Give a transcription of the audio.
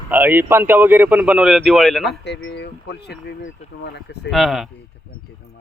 ही पंत्या वगैरे पण बनवलेल्या दिवाळीला ना? ते बी होलसेल बी मिळतं तुम्हाला कसं. हा. इथं पण ते तुम्हाला.